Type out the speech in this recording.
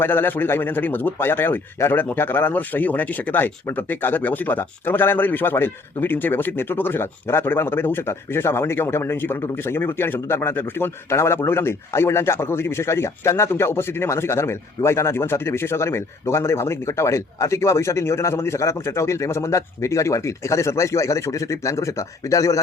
फायदा झाल्यास पुढील काही महिन्यांसाठी मजबूत पाया तयार होईल. या आठवड्यात मोठ्या करारांवर सही होण्याची शक्यता आहे, पण प्रत्येक कागद व्यवस्थित वाचा. कर्मचाऱ्यांवरील विश्वास वाढेल. तुम्ही टीमचे व्यवस्थित नेतृत्व करू शकाल. घरात थोडेफार मतभेद होऊ शकतात, विशेषतः भावंडे किंवा मोठ्या मंडळींशी, परंतु तुमची संयमी वृत्ती आणि समजूतदारपणाचा दृष्टिकोन तणावाला पूर्णविराम देईल. आई वडिलांच्या प्रकृतीची विशेष काळजी घ्या. त्यांना तुमच्या उपस्थितीने मानसिक आधार मिळेल. विवाहितांना जीवनसाथीचे विशेष सहकार्य मिळेल. दोघांमध्ये भावनिक निकटता वाढेल. आर्थिक किंवा भविष्यातील नियोजनासंबंधी सकारात्मक चर्चा होतील. प्रेमसंबंधात भेटीगाठी वाढतील. एखादे सरप्राईज किंवा एखादे छोटेसे ट्रिप प्लॅन करू शकता. विद्यार्थी वर्गाने.